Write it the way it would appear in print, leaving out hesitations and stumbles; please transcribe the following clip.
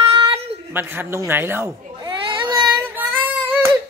น มันคันตรงไหนเล่า มันคัน